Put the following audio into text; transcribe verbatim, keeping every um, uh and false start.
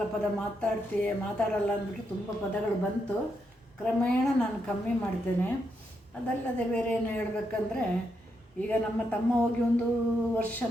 ಪದ ಮಾತಾಡ್ತೀಯ, ಮಾತಾಡಲ್ಲ ಅಂದ್ಬಿಟ್ಟು ತುಂಬ ಪದಗಳು ಬಂತು. ಕ್ರಮೇಣ ನಾನು ಕಮ್ಮಿ ಮಾಡ್ತೇನೆ. ಅದಲ್ಲದೆ ಬೇರೆ ಏನು ಹೇಳಬೇಕಂದ್ರೆ, ಈಗ ನಮ್ಮ ತಮ್ಮ ಹೋಗಿ ಒಂದು ವರ್ಷ.